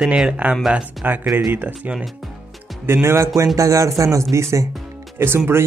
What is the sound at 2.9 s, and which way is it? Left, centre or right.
Speech, right.